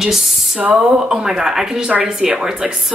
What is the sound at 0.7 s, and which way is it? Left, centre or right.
A woman's voice, centre.